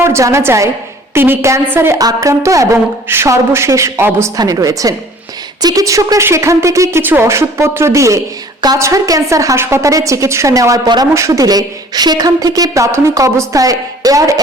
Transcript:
জানা যায় তিনি ক্যান্সারে আক্রান্ত এবং সর্বশেষ অবস্থানে রয়েছেন। চিকিৎসকরা সেখান থেকে কিছু ওষুধপত্র দিয়ে কাছাড় ক্যান্সার হাসপাতালে চিকিৎসা নেওয়ার পরামর্শ দিলে সেখান থেকে প্রাথমিক অবস্থায় এয়ার।